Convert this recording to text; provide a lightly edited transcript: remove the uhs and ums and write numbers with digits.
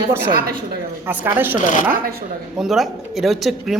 আজকে 2800 টাকা না? 2800 টাকা। বন্ধুরা, এটা হচ্ছে ক্রিম।